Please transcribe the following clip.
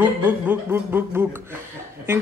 ભૂખ ભૂખ ભૂખ ભૂખ ભૂખ ભૂખ.